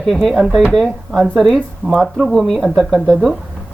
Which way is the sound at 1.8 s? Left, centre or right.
Right.